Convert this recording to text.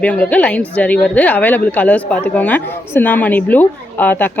உங்களுக்கு லைன்ஸ் ஜரி வருது. Available colours பார்த்துக்கோங்க. சிந்தாமணி ப்ளூ, தக்காளி.